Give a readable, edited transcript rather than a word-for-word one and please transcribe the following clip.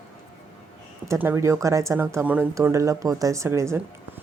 त्यांना व्हिडिओ करायचा नव्हता म्हणून तोंड लपवत आहेत सगळेजण.